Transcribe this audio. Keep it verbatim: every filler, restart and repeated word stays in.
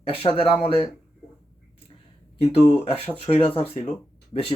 এরশাদের আমলে কিন্তু এরশাদ স্বৈরাচার ছিল বেশি।